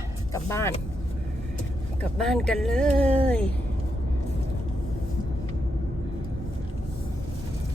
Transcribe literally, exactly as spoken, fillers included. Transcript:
กลับบ้าน กลับบ้านกันเลย